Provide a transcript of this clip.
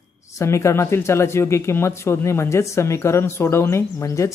समीकरणातील चलाची योग्य किंमत शोधणे म्हणजेच समीकरण सोडवणे म्हणजेच.